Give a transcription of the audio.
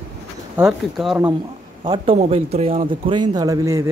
அதற்கு காரணம் ஆட்டோமொபைல் துறையானது குறைந்த அளவிலே.